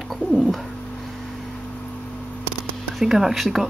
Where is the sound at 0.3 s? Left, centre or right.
Centre.